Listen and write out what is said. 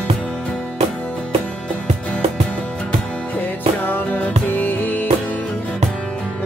It's gonna be.